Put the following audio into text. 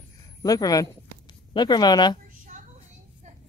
Look, Ramona. Look, Ramona.